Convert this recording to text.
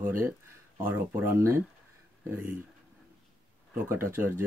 ঘরে আর অপরাহ্নে এই প্রকটাচার্য।